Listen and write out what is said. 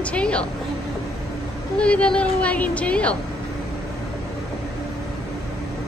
Tail. Look at that little wagging tail.